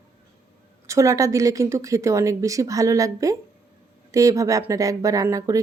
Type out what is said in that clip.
ছোলাটা দিলে কিন্তু খেতে অনেক বেশি ভালো লাগবে। তো এভাবে আপনারা একবার রান্না করে।